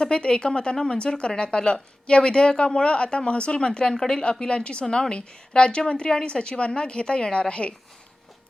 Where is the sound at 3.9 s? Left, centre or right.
Centre.